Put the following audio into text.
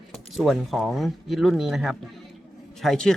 ส่วนของรุ่นนี้นะครับ ใช้ชื่อ